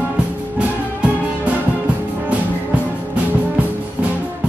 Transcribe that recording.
(no speech)